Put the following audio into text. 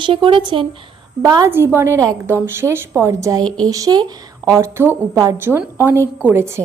করেছেন বা জীবনের একদম শেষ পর্যায়ে এসে অর্থ উপার্জন অনেক করেছেন।